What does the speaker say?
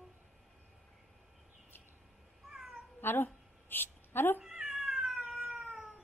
아루, 아루.